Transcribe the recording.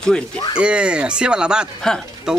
छोड़ दे। ए से वाला बात। हाँ। तो।